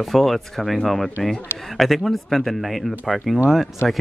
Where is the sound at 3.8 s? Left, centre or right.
Left.